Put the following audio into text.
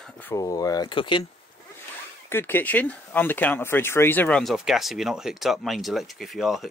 For cooking. Good kitchen, under counter fridge freezer, runs off gas if you're not hooked up, mains electric if you are hooked.